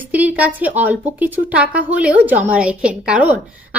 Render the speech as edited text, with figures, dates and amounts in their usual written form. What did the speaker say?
স্ত্রীর কাছে অল্প কিছু টাকা হলেও জমা রাখেন, কারণ।